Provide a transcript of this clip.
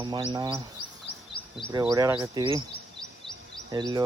ನಮ್ಮಣ್ಣ ಇಬ್ಬರೇ ಓಡಾಡಕತ್ತೀವಿ. ಎಲ್ಲೋ.